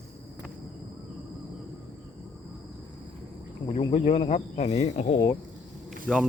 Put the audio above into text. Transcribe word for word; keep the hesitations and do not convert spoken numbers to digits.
โอ้ยุงก็เยอะนะครับแถวนี้โอ้โห ยอม